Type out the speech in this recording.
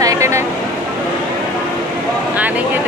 Excited है आने के।